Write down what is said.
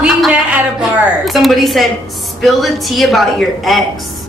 We met at a bar. Somebody said, spill the tea about your ex.